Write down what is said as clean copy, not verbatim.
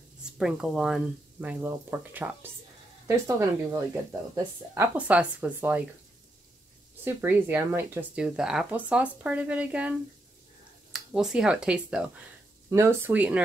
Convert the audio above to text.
Sprinkle on my little pork chops. They're still going to be really good though. This applesauce was like super easy. I might just do the applesauce part of it again. We'll see how it tastes though. No sweetener.